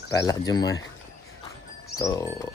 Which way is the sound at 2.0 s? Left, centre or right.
Centre.